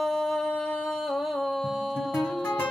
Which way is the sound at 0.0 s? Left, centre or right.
Centre.